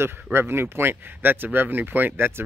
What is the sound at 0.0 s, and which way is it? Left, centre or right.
Speech, right.